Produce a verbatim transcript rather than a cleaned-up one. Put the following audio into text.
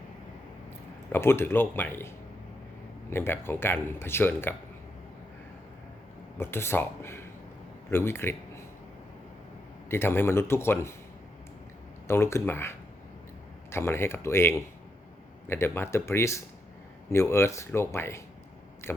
เราพูดถึงโลกใหม่ ในแบบของการเผชิญกับ บททดสอบ หรือวิกฤต ที่ทำให้มนุษย์ทุกคน ต้องลุกขึ้นมา ทำอะไรให้กับตัวเอง และ The Masterpiece New Earth โลกใหม่